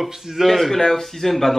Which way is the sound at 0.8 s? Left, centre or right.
Centre.